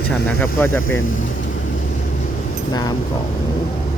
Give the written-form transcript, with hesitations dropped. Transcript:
ฉันนะครับก็จะเป็น นามของ